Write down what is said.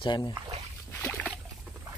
Xem nha.